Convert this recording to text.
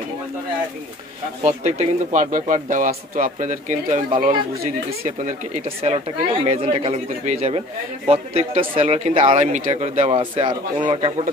প্রত্যেকটা কিন্তু part by part দেওয়া আছে। তো আপনাদের কিন্তু আমি ভালোভাবে বুঝিয়ে দিতেছি আপনাদেরকে। এটা স্যালোয়ারটা কিন্তু মেজেন্টা কালার ভিতরে পেয়ে যাবেন। প্রত্যেকটা স্যালোয়ার কিন্তু 2.5 মিটার করে দেওয়া আছে। আর ওনার কাপড়টা।